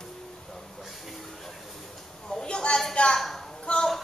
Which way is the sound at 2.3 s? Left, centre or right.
Left.